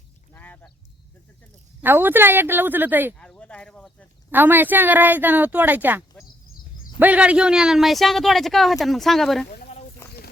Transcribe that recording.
नाही आता, चल चल चल. अहो उचला, एकट्याला उचलत आहे. अरे ओला आहे रे बाबा, चल. अहो माझ्या शेंगा राहायचा ना तोडायच्या, बैलगाडी घेऊन येणार, माझ्या शेंगा तोडायच्या का होत्या मग सांगा बरं.